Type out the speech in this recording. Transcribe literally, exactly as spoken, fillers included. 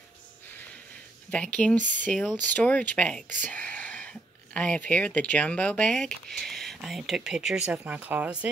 Vacuum sealed storage bags. I have here the jumbo bag. I took pictures of my closet.